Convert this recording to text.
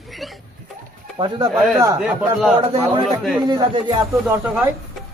পাঁচুদা, পাঁচুদা, আপনার পরোটাতে এমন একটা কি জিনিস আছে যে এত দর্শক হয়?